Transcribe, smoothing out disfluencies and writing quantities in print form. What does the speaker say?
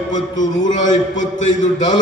20, 125 dollar.